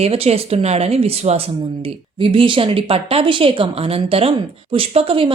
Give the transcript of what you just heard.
సేవ చేస్తున్నాడని విశ్వాసం ఉంది. విభీషణుడి పట్టాభిషేకం అనంతరం పుష్పక.